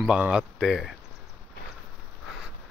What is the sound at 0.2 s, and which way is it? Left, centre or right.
Speech, centre.